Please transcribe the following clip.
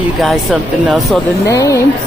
You guys something else. So the name